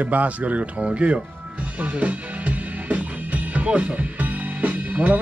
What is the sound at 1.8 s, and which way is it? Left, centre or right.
Music, right.